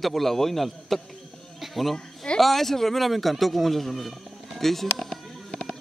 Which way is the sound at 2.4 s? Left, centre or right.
Centre.